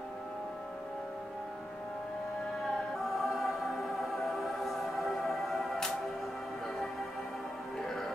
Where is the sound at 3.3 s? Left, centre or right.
Centre.